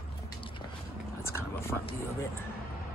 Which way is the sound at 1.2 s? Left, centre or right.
Centre.